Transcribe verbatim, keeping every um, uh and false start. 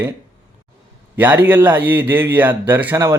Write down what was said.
ಯಾರಿಗೆಲ್ಲ ಈ ದೇವಿಯ ದರ್ಶನವನ್ನು.